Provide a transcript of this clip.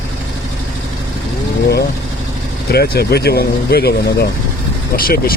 Друга. Третя, виділена, видалена, да. Ошибочка.